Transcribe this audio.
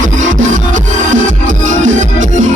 (no speech)